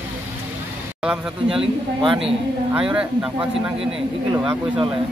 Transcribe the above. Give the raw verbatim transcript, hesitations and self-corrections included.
Salam satu nyali wani. Ayo rek, ndang vaksin nang kene. Iki lho aku iso le.